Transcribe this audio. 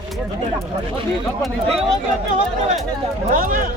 ನೀವು ಹೋಗಿ ಅಂತ ಹೋಗ್ತೇವೆ. ನಾವೇ.